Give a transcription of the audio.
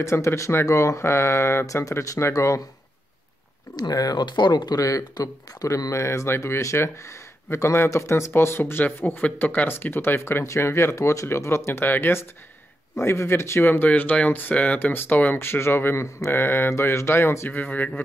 Centrycznego otworu, w którym znajduje się. Wykonałem to w ten sposób, że w uchwyt tokarski tutaj wkręciłem wiertło, czyli odwrotnie tak jak jest. No i wywierciłem, dojeżdżając tym stołem krzyżowym, dojeżdżając i